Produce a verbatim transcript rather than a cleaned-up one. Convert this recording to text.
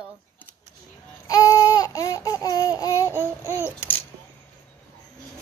Eh, eh, eh, eh, eh, eh, eh.